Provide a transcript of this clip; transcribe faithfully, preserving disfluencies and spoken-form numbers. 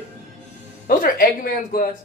Those are Eggman's glasses.